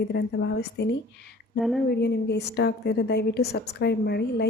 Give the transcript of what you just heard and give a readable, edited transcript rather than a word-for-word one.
ಅಂತ ಭಾವಿಸ್ತೀನಿ. ನನ್ನ ವಿಡಿಯೋ ನಿಮಗೆ ಇಷ್ಟ ಆಗ್ತಿದ್ರೆ ದಯವಿಟ್ಟು ಸಬ್ಸ್ಕ್ರೈಬ್ ಮಾಡಿ, ಲೈಕ್.